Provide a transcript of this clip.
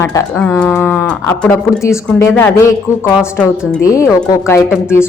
అప్పుడప్పుడు తీసుకుండేది అదే ఎక్కువ కాస్ట్ అవుతుంది ఒక్కొక్క ఐటెం.